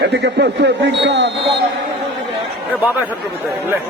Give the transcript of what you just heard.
এদিকে প্রস্তুত লিঙ্কন। বাবা।